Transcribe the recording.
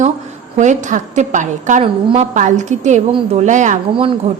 হয়ে থাকতে পারে, কারণ উমা পালকিতে এবং দোলায় আগমন।